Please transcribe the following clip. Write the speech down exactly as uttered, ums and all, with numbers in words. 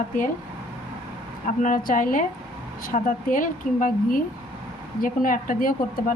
তেল। আপনারা চাইলে সাদা তেল কিংবা ঘি যে কোনো একটা দিয়েও করতে পারেন।